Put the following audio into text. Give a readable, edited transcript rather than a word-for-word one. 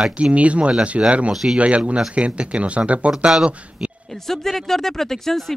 Aquí mismo en la ciudad de Hermosillo hay algunas gentes que nos han reportado. El subdirector de Protección Civil.